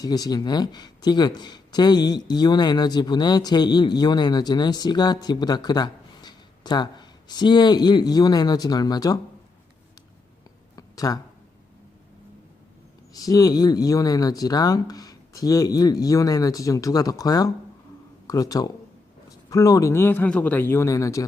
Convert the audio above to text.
디귿이겠네. 디귿. 제2 이온 에너지분의 제1 이온 에너지는 C가 D보다 크다. 자, C의 1 이온 에너지는 얼마죠? 자, C의 1 이온 에너지랑 D의 1 이온 에너지 중 누가 더 커요? 그렇죠. 플로린이 산소보다 이온 에너지가